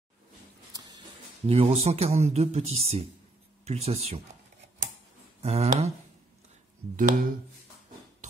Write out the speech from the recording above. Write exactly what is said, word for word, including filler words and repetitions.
Numéro cent quarante-deux, petit c, pulsation. un, deux,